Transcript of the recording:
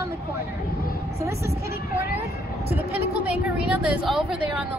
On the corner. So this is Kitty Corner to the Pinnacle Bank Arena that is over there on the